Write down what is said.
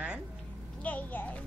Yeah.